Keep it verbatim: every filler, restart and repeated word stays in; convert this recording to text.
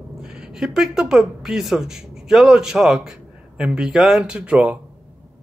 He picked up a piece of yellow chalk and began to draw.